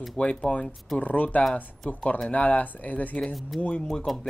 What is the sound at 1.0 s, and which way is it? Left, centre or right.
Speech, left.